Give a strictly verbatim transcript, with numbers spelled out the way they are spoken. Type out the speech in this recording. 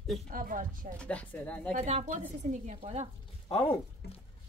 آباد شد. ده سلام نکن. بعد پود سیسی نگیم پادا. آمو.